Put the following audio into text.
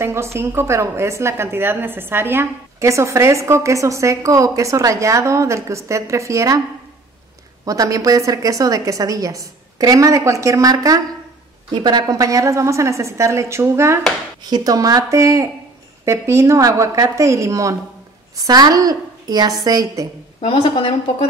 Tengo 5, pero es la cantidad necesaria. Queso fresco, queso seco o queso rallado, del que usted prefiera. O también puede ser queso de quesadillas. Crema de cualquier marca. Y para acompañarlas vamos a necesitar lechuga, jitomate, pepino, aguacate y limón. Sal y aceite. Vamos a poner un poco